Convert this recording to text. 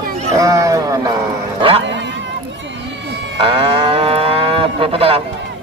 Nah, ya. Ketinggalan.